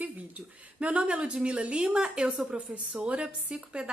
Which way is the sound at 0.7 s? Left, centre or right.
Right.